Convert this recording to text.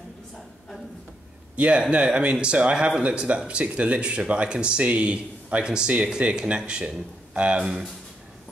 Yeah, no, I mean, so I haven't looked at that particular literature, but I can see a clear connection.